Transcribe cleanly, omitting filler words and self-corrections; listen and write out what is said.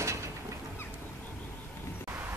(no speech)